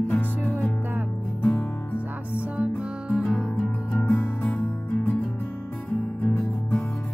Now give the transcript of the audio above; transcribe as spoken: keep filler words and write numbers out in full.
Picture what that means. I saw money.